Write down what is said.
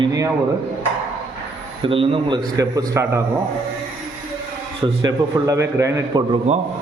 மினியாக ஒரு இதுலேருந்து உங்களுக்கு ஸ்டெப்பு ஸ்டார்ட் ஆகும். ஸோ ஸ்டெப்பு ஃபுல்லாகவே கிரானைட் போட்டிருக்கோம்.